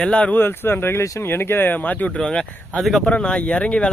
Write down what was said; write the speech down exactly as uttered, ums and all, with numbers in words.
எல்லா rules and regulation எனக்கே மாற்றி விட்டுருவாங்க. அதுக்கப்புறம் நான் இறங்கி வேலை.